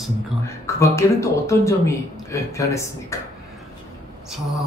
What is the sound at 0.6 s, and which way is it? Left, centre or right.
A man's voice, centre.